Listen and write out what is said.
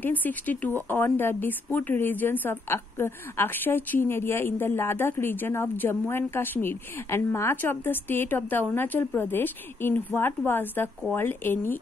1962 on the dispute regions of Aksai Chin area in the Ladakh region of Jammu and Kashmir and much of the state of the Arunachal Pradesh in what was the called any.